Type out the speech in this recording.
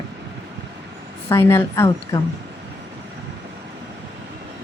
Final outcome.